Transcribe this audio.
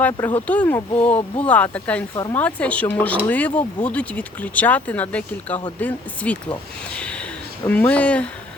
Давай приготуємо, бо була така інформація, що, можливо, будуть відключати на декілька годин світло. Ми.